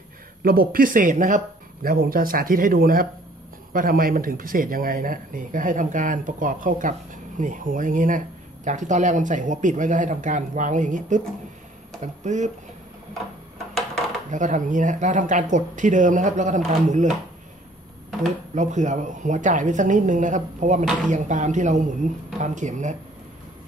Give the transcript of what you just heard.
ระบบพิเศษนะครับ เดี๋ยวผมจะสาธิตให้ดูนะครับ ว่าทำไมมันถึงพิเศษยังไงนะนี่ก็ให้ทำการประกอบเข้ากับนี่หัวอย่างนี้นะจากที่ตอนแรกมันใส่หัวปิดไว้ก็ให้ทำการวางไว้อย่างนี้ปึ๊บ ปึ๊บ แล้วก็ทำอย่างนี้นะแล้วทำการกดที่เดิมนะครับ แล้วก็ทำการหมุนเลย ปึ๊บเราเผื่อหัวจ่ายไว้สักนิดนึงนะครับ เพราะว่ามันจะเอียงตามที่เราหมุนตามเข็มนะ